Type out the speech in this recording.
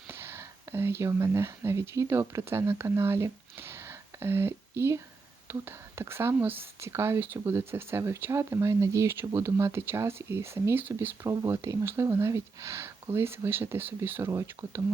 Є у мене навіть відео про це на каналі. І тут так само з цікавістю буду це все вивчати. Маю надію, що буду мати час і самій собі спробувати, і, можливо, навіть колись вишити собі сорочку. Тому